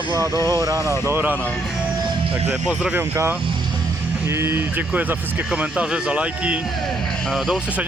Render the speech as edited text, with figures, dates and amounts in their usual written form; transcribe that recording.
Była do rana, do rana. Także pozdrowionka i dziękuję za wszystkie komentarze, za lajki. Do usłyszenia.